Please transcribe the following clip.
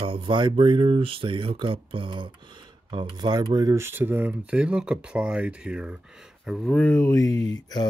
Vibrators, they hook up vibrators to them. They look applied here. I really